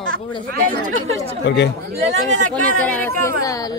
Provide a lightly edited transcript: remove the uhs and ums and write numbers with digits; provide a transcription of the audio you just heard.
Pobrecito. ¿Por qué? Le lame la cara, mire cama.